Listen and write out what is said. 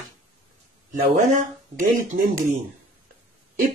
لو أنا جالي اتنين green.